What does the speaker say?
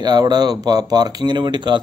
അവിടെ പാർക്കിങ്ങിന് വേണ്ടി.